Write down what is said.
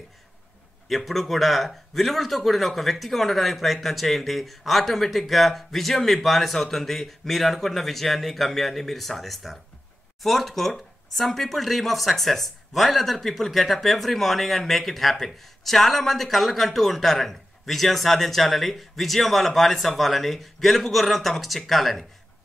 ఎప్పుడు కూడా విలువలతో కూడిన ఒక వ్యక్తిగా ఉండడానికి ప్రయత్నం చేయండి. ఆటోమేటిక్గా విజయం మీ బానిస అవుతుంది. మీరు అనుకున్న విజయాన్ని, గమ్యాన్ని మీరు సాధిస్తారు. Fourth quote, some people dream of success while other people get up every morning and make it happen. చాలా మంది కళ్ళకంటూ ఉంటారండి విజయం సాధించాలని, విజయం వాళ్ళ బానిస అవ్వాలని, గెలుపు గుర్రం తమకు చిక్కాలని.